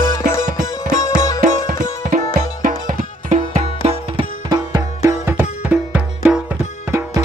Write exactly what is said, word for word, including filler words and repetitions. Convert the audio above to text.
(no speech)